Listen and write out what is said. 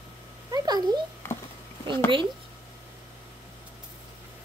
Hi, buddy. Are you ready?